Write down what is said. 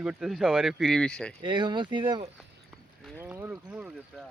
করতেছে সবারই ফ্রি বিষয়। এই হুমুস নিতে। মুরুখ মুরুখ।